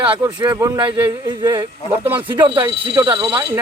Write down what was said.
আকর্ষণীয় বন্যায় যে এই যে বর্তমান সিডরটা, এই সিডরটা রোমা।